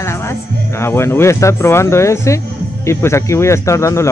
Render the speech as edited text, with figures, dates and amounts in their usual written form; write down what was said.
Calabaza. Ah, bueno, voy a estar probando ese y pues aquí voy a estar dando la